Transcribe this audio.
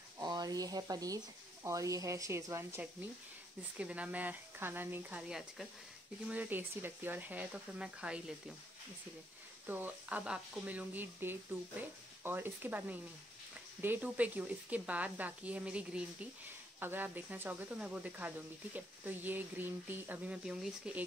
और ये है पनीर और ये है शेज़वान चटनी, जिसके बिना मैं खाना नहीं खा रही आजकल, क्योंकि मुझे टेस्टी लगती है और है तो फिर मैं खा ही लेती हूँ, इसीलिए। तो अब आपको मिलूँगी डे 2 पे, और इसके बाद नहीं डे 2 पे क्यों, इसके बाद बाकी है मेरी ग्रीन टी। अगर आप देखना चाहोगे तो मैं वो दिखा दूँगी, ठीक है। तो ये ग्रीन टी अभी मैं पीऊँगी, इसके एक।